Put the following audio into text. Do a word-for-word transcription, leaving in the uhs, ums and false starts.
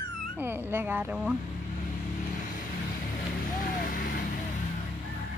Eh, lah karemu.